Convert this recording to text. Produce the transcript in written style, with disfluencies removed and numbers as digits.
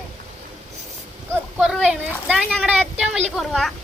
കുറവാണ്. ഇതാണ് ഞങ്ങളുടെ ഏറ്റവും വലിയ കുറവ.